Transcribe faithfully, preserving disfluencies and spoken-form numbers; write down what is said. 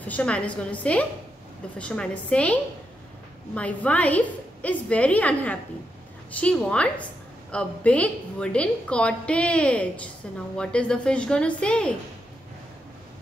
Fisherman is going to say, the fisherman is saying, my wife is very unhappy. She wants a big wooden cottage. So now what is the fish going to say?